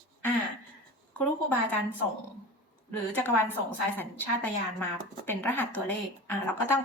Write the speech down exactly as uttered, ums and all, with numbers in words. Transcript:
อ่า ครูครูบาอาจารย์ส่ง หรือจักรวาลส่งสายสัญชาตญาณมาเป็นรหัสตัวเลขอ่าเราก็ต้อง